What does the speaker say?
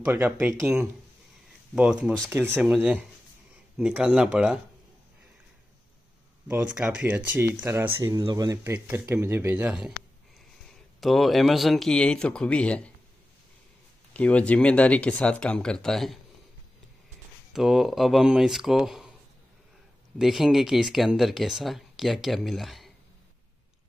ऊपर का पैकिंग बहुत मुश्किल से मुझे निकालना पड़ा। बहुत काफ़ी अच्छी तरह से इन लोगों ने पैक करके मुझे भेजा है। तो अमेज़न की यही तो खूबी है कि वह जिम्मेदारी के साथ काम करता है। तो अब हम इसको देखेंगे कि इसके अंदर कैसा क्या क्या मिला है।